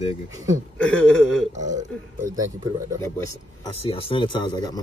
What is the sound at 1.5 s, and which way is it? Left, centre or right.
Speech, right.